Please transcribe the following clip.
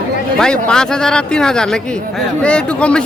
ভাই 5000 আর 3000 নাকি? একটু কম বেশি।